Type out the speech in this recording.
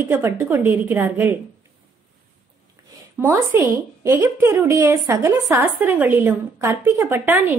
கொண்டிருக்கிறார்கள். மோசே எகிப்தியருடைய சகல சாஸ்திரங்களிலும் கற்பிக்கப்பட்டான்.